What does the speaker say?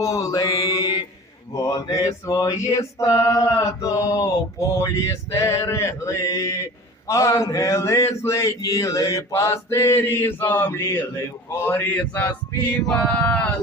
Були, вони своє стадо в полі стерегли. Ангели злетіли, пастирі зомліли, в хорі заспівали.